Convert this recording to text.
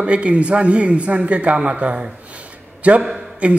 एक इंसान ही इंसान के काम आता है। जब।